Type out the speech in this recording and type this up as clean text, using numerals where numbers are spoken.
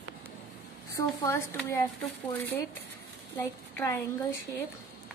So first we have to fold it like triangle shape.